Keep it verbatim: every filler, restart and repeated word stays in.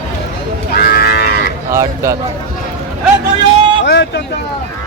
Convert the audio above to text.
আট দাঁত।